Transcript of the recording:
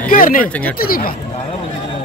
Ker ne, titi pa.